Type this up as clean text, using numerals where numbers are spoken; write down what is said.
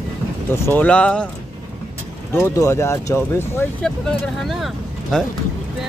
तो 16/2/2024 वैसे पकड़ रहा ना है।